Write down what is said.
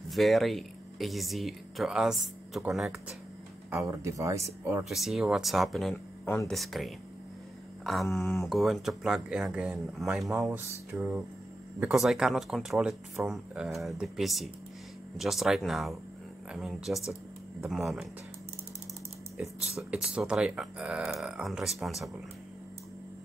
Very easy to us to connect our device or to see what's happening on the screen. I'm going to plug in again my mouse because I cannot control it from the PC just right now. I mean, just at the moment. It's totally unresponsible.